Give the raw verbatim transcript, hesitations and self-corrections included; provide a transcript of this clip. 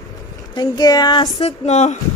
Hingke aswk no.